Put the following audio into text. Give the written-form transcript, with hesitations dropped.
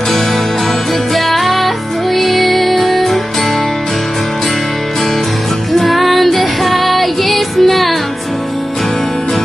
I would die for you. Climb the highest mountain.